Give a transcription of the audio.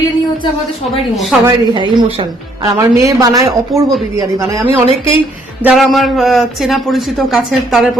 বিরিয়ানি হচ্ছে আমাদের সবাই ইমোশন। সবারই, হ্যাঁ, ইমোশন। আর আমার মেয়ে বানায়, অপূর্ব বিরিয়ানি বানায়। আমি অনেকেই যারা আমার চেনা পরিচিত কাছের, তারা।